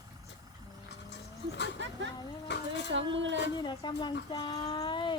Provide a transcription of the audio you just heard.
สองมือเลย นี่แหละกำลังใจ